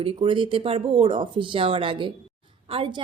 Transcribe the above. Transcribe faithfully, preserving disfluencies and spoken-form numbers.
করে দিতে পারবো ওর অফিস যাওয়ার আগে। আর।